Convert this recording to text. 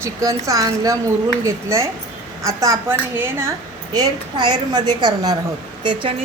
Chicken चांगलं मुरवून घेतलं आहे. आता आपण हे ना एअर फ्रायरमध्ये करणार आहोत, त्याच्याने.